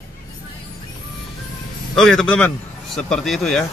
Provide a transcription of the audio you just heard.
Oke teman-teman, seperti itu ya.